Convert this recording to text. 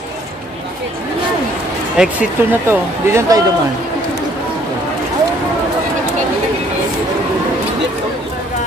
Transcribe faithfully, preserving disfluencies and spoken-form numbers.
Exit two na to. Dito tayo dumaan.